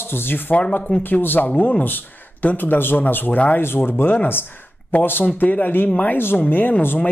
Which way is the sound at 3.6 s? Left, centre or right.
Left.